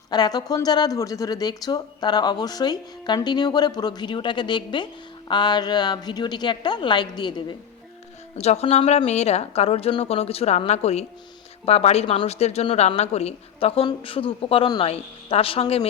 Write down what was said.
আর এতক্ষণ যারা ধৈর্য ধরে দেখছো তারা অবশ্যই কন্টিনিউ করে পুরো ভিডিওটাকে দেখবে আর ভিডিওটিকে একটা লাইক দিয়ে দেবে। যখন আমরা মেয়েরা কারোর জন্য কোনো কিছু রান্না করি বা বাড়ির মানুষদের জন্য রান্না করি, তখন শুধু উপকরণ নয়, তার সঙ্গে।